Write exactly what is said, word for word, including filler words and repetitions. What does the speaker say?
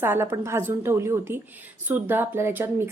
साल आपण भाजून ठेवली होती सुद्धा आपल्याला याच्यात मिक्स.